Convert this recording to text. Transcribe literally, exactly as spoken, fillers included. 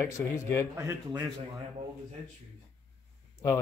So he's good. I hit the Lancelot. Have all his head trees. Oh,